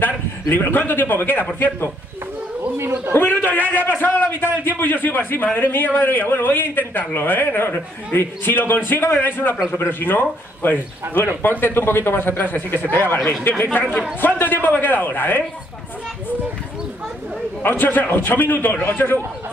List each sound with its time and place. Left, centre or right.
0.0 s a man's voice: left
3.1 s a man's voice: left
9.2 s a man's voice: left
17.6 s a man's voice: left